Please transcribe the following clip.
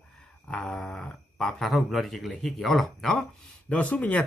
ပာ်ဖျါထီၣ်ဝံၤဘျီဒီး ယကလဲၤဟ့ၣ်က့ၤအီၤလီၤ. ဒီးဆူမဲာ်ညါ